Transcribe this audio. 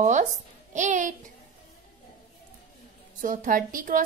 Cross 8. So 30 cross